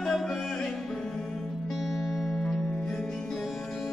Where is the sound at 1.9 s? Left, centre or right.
Centre.